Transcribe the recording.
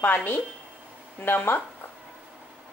पानी, नमक।